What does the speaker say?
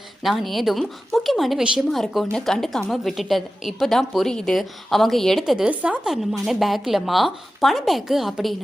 நான் ஏதும் முக்கியமான விஷயமா இருக்கும்னு கண்டுக்காம விட்டுட்டது. இப்போதான் புரியுது, அவங்க எடுத்தது சாதாரணமான பேக்லமா, பண பேக்கு அப்படின்னு.